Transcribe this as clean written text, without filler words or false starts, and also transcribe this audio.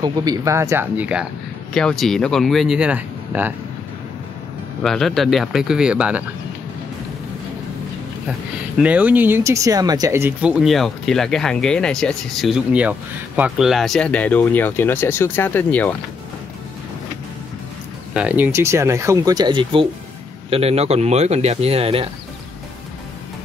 Không có bị va chạm gì cả. Keo chỉ nó còn nguyên như thế này. Đấy. Và rất là đẹp đấy quý vị và bạn ạ. Nếu như những chiếc xe mà chạy dịch vụ nhiều thì là cái hàng ghế này sẽ sử dụng nhiều, hoặc là sẽ để đồ nhiều thì nó sẽ xước sát rất nhiều ạ. Đấy, nhưng chiếc xe này không có chạy dịch vụ cho nên nó còn mới còn đẹp như thế này đấy ạ.